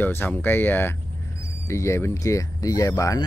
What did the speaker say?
Rồi xong cái đi về bên kia, đi về bển.